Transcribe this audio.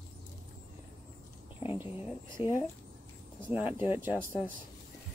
Trying to get it. See it? Does not do it justice.